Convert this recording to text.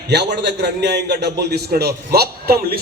ఎవరి దగ్గర అన్యాయంగా డబ్బులు తీసుకున్నాడో మొత్తం.